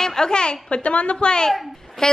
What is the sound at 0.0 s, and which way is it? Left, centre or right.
A woman's voice, centre.